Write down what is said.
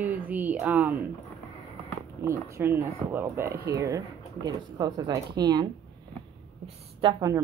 The let me turn this a little bit here, get as close as I can. There's stuff under